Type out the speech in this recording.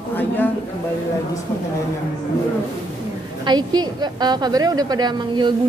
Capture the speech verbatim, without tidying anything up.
Ayah kembali lagi seperti ayah yang dulu. Aiki uh, kabarnya udah pada manggil.